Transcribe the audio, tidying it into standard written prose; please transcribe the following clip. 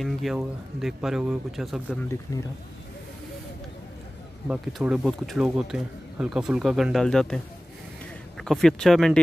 किया हुआ है, देख पा रहे हो कुछ ऐसा गंद दिख नहीं रहा। बाकी थोड़े बहुत कुछ लोग होते हैं हल्का फुल्का गंद डाल जाते हैं। काफ़ी अच्छा मेंटेन।